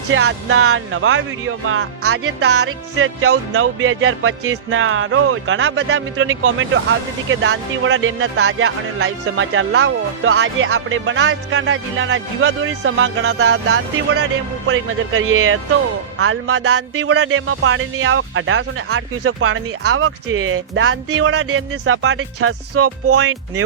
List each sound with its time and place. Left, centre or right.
0.1 s speech: right